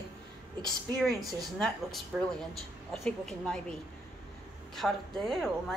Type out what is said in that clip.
Experiences, and that looks brilliant. I think we can maybe cut it there, or